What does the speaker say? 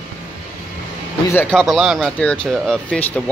Use that copper line right there to fish the